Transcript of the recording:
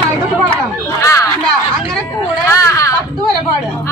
ഇതൊക്കെ പാടണം. അങ്ങനെ കൂടെ 10 വരെ പാടുക.